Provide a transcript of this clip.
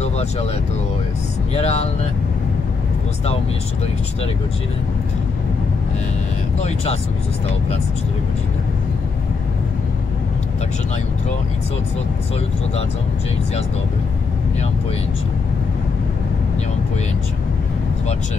Ale to jest nierealne. Zostało mi jeszcze do nich 4 godziny. No i czasu mi zostało pracy 4 godziny. Także na jutro i co jutro dadzą, dzień zjazdowy, nie mam pojęcia. Nie mam pojęcia. Zobaczymy.